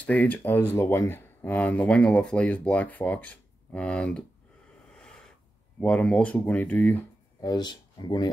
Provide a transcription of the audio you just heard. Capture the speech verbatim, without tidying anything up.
Stage is the wing, and the wing of the fly is black fox. And what I'm also going to do is I'm going to